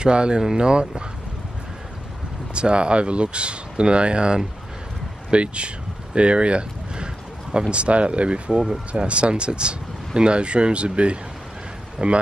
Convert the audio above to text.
Australian a night. It overlooks the Nai Harn beach area. I haven't stayed up there before, but sunsets in those rooms would be amazing.